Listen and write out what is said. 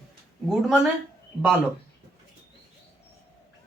Good মানে ভালো।